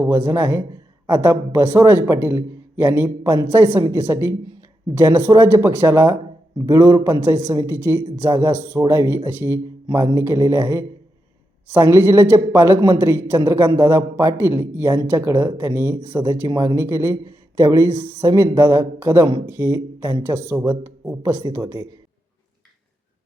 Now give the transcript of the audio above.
वजन आहे. आता बसवराज पाटील यांनी पंचायत समितीसाठी जनसुराज्य पक्षाला बिळूर पंचायत समितीची जागा सोडावी अशी मागणी केलेली आहे. सांगली जिल्ह्याचे पालकमंत्री चंद्रकांतदादा पाटील यांच्याकडं त्यांनी सदरची मागणी केली. त्यावेळी समितदादा कदम हे त्यांच्यासोबत उपस्थित होते.